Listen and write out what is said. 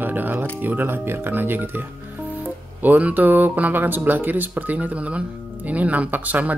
Ada alat, ya udahlah biarkan aja gitu ya. Untuk penampakan sebelah kiri seperti ini teman-teman. Ini nampak sama.